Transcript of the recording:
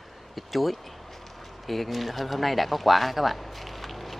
Dịch chuối thì hôm nay đã có quả các bạn.